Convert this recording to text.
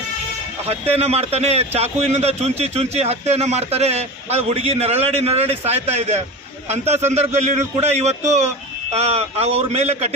ಹತ್ಯೆಯನ್ನ ಮಾಡ್ತಾನೆ. ಚಾಕುವಿನಿಂದ ಚುಂಚಿ ಚುಂಚಿ ಹತ್ಯೆಯನ್ನ ಮಾಡ್ತಾರೆ. ಆ ಹುಡುಗಿ ನರಳಾಡಿ ನರಳಾಡಿ ಸಾಯ್ತಾ ಇದೆ. ಅಂತ ಸಂದರ್ಭದಲ್ಲಿ ಕೂಡ ಇವತ್ತು ಅವ್ರ ಮೇಲೆ ಕಠಿಣ.